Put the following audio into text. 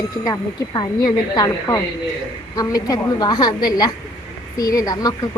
അമ്മയ്ക്ക് പനി എന്നിട്ട് തണുപ്പോ, അമ്മയ്ക്ക് അതൊന്നും അതല്ല സീനില്ല, അമ്മ ഒക്കെ.